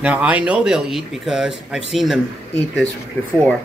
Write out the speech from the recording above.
Now I know they'll eat because I've seen them eat this before.